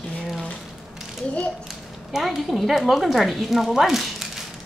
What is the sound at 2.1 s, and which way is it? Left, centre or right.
Speech, centre.